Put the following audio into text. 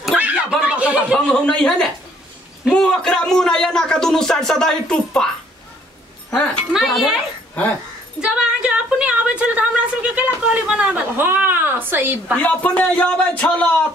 कोढ़िया बनबा के ढंग हो नहीं है ने, मुंह ओकरा मुंह ना एना के दुनू साइड से दही टुप्पा। हां हां जब अहाँ के अपने आबै छल त हमरा सबके केला कहली बनाबल। हां सही बात। ई अपने आबै छल।